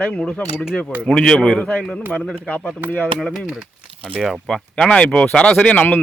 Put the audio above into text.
Time முழுசாக முடிஞ்சே போயிடும். முடிஞ்சே போயிடும். விவசாயிகள் வந்து மருந்தடிச்சு காப்பாற்ற முடியாத நிலைமையும் இருக்கு. அப்படியா அப்பா. ஏன்னா இப்போ சராசரியாக நம்ம